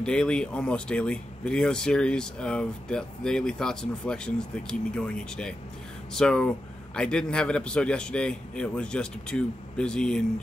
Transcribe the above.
Daily, almost daily, video series of daily thoughts and reflections that keep me going each day. So I didn't have an episode yesterday. It was just too busy and